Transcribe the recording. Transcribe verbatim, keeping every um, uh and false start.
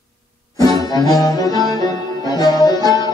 (no speech)